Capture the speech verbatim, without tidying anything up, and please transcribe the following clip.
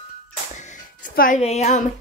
It's five A M.